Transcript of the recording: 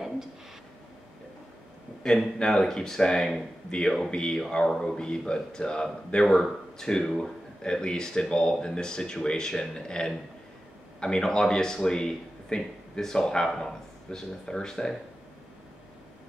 And Natalie keeps saying the OB, our OB, but there were two at least involved in this situation. And I mean, obviously, I think this all happened on, was it a Thursday?